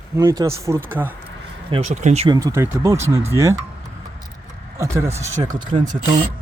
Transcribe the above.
No i teraz furtka. Ja już odkręciłem tutaj te boczne dwie. A teraz jeszcze jak odkręcę tą,